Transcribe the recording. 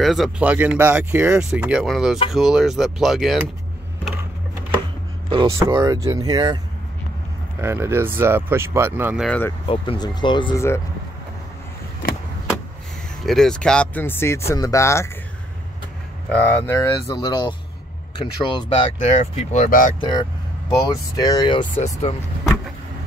There is a plug-in back here, so you can get one of those coolers that plug in. Little storage in here. And it is a push button on there that opens and closes it. It is captain seats in the back. And there is a little controls back there if people are back there. Bose stereo system.